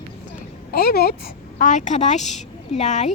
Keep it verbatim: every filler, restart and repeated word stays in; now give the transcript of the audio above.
Evet arkadaşlar.